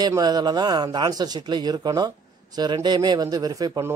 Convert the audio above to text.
இதில் தான் அந்த ஆன்சர் ஷீட்டில் இருக்கணும். ஸோ ரெண்டையுமே வந்து வெரிஃபை பண்ணுவோம்.